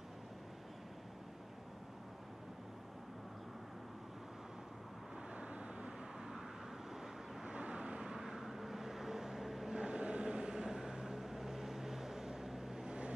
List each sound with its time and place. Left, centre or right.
5.3 s vehicle: right
7.4 s vehicle: right; by 9.8 s centre
9.8 s vehicle: right
12.8 s vehicle: right